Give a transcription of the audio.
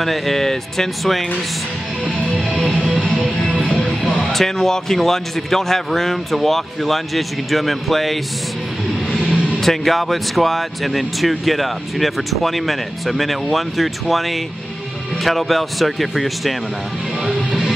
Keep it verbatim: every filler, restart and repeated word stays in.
Is ten swings, ten walking lunges. If you don't have room to walk your lunges, you can do them in place. ten goblet squats, and then two get ups. You do that for twenty minutes. So minute one through twenty, kettlebell circuit for your stamina.